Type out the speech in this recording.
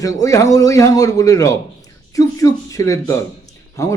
ওই হাঙর, ওই হাঙর বলে রব। চুপ চুপ ছেলের দল। হাঙর।